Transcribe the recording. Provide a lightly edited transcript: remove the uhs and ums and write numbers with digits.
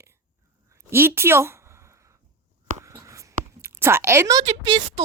2tier. 자, 에너지 피스토.